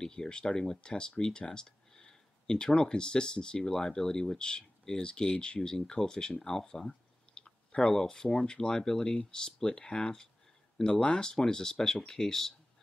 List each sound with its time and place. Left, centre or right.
0.0 s speech: centre